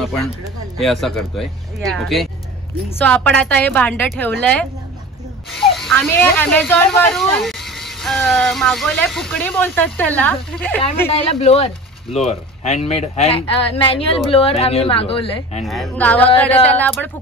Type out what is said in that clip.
आपण हे असं करतोय. ओके. सो आपण आता हे भांड ठेवलंय. आम्ही अमेझॉन वरून मागवलंय. फुकणी बोलतात त्याला. काय म्हणताय? Blower. Blower, handmade, hand manual blower आम्ही मागवलंय. गावाकडे त्याला आपण.